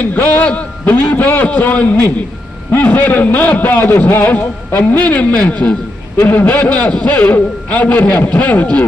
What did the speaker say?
In God, believe also in me. He said, in my Father's house are many mansions. If it were not so, I would have told you.